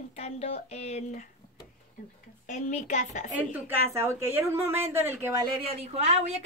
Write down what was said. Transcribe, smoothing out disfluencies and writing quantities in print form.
Cantando en mi casa. Sí. En tu casa, ok. Era un momento en el que Valeria dijo, ah, voy a